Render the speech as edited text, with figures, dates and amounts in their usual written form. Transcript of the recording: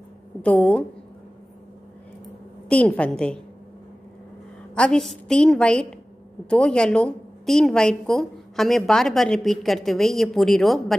2, 3 फंदे। अब इस 3 white, 2 yellow, 3 white को हमें बार बार रिपीट करते हुए ये पूरी रो।